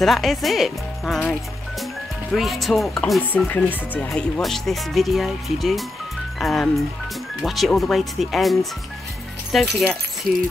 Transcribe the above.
So that is it. My brief talk on synchronicity. I hope you watch this video. If you do, watch it all the way to the end. Don't forget to